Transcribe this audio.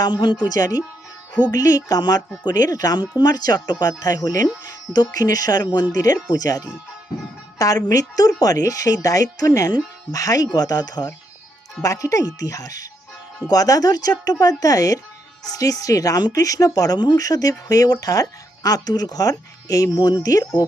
ব্রাহ্মণ পূজারী। হুগলি কামারপুকুরের রামকুমার চট্টোপাধ্যায় হলেন দক্ষিণেশ্বর মন্দিরের পূজারী। তার মৃত্যুর পরে সেই দায়িত্ব নেন ভাই গদাধর। বাকিটা ইতিহাস। গদাধর চট্টোপাধ্যায়ের শ্রী শ্রী রামকৃষ্ণ পরমহংসদেব হয়ে ওঠার আঁতুর ঘর এই মন্দির ও।